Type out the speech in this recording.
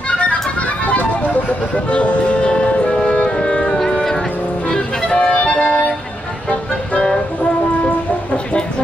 这是我们的运动。去年。